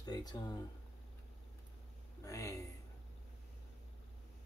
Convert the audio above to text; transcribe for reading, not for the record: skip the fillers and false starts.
Stay tuned. Man.